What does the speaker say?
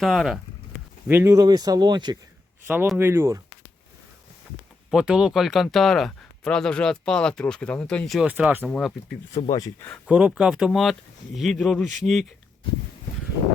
Тара. Велюровий салончик. Салон велюр. Потолок алькантара. Правда, вже відпала трошки, там, ну то нічого страшного, можна підсобачить. Коробка автомат, гідроручник.